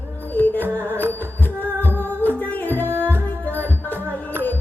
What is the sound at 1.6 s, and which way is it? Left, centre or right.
Music, right.